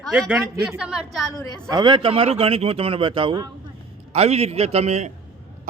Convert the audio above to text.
એક ગણિત બીજું. અમાર ચાલુ રહેશે. હવે તમારું ગણિત હું તમને બતાવું. આવી જ રીતે તમે.